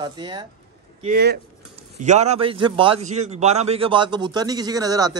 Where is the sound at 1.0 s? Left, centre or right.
Right; by 5.2 s centre.